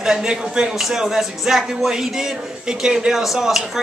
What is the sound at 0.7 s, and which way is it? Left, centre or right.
Speech, centre.